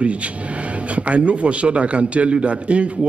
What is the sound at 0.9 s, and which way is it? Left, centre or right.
A man's voice, right.